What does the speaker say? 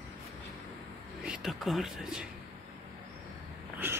Какие-то карточки.